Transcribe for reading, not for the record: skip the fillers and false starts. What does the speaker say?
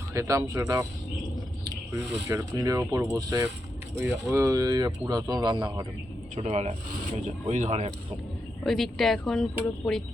খেতাম সেটা ফিল করছি। একটা পিঁড়ের ওপর বসে ওই ওই ওই পুরাতন রান্নাঘরে ছোটোবেলায়, ওই যে ওই ধারে একদম। ওই দিকটা এখন পুরো।